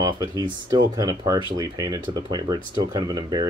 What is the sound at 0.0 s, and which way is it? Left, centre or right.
Speech, centre.